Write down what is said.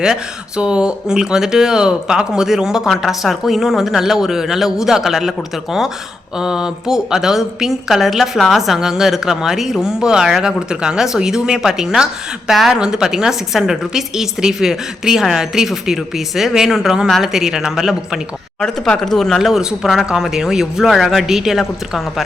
So உங்களுக்கு வந்துட்டு பார்க்கும்போது ரொம்ப கான்ட்ராஸ்ட்டாக இருக்கும். இன்னொன்று வந்து நல்ல ஒரு நல்ல ஊதா கலரில் கொடுத்துருக்கோம். பூ, அதாவது பிங்க் கலரில் ஃப்ளார்ஸ் அங்கங்கே இருக்கிற மாதிரி ரொம்ப அழகாக கொடுத்துருக்காங்க. ஸோ இதுவுமே பார்த்தீங்கன்னா பேர் வந்து பார்த்தீங்கன்னா 600 rupees each, 350 rupees. வேணுன்றவங்க மேலே தெரியிற நம்பரில் புக் பண்ணிக்கோ. அடுத்து பார்க்குறது ஒரு நல்ல ஒரு சூப்பரான காமதேனு. எவ்வளோ அழகாக டீட்டெயிலாக கொடுத்துருக்காங்க பாருங்க.